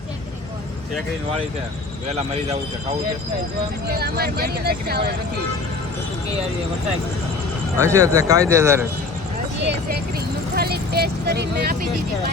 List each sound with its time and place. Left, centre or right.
2.0 s speech: centre
3.8 s speech: right
7.8 s speech: centre
10.5 s speech: right